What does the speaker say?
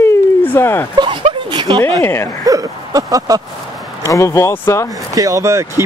Oh my god. Man. On va voir ça. Ok, on va keep.